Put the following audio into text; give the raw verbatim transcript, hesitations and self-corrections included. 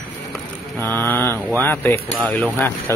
À, quá tuyệt vời luôn ha.